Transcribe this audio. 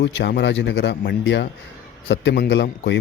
Chamarajanagar, Mandya, Sathyamangalam,